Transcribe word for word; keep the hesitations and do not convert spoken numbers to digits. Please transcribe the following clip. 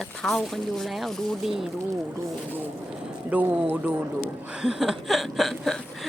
เท่ากันอยู่แล้วดูดีดูดูดู ดูดูดู